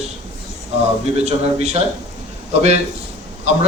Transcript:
বিবেচনার বিষয়। তবে আমরা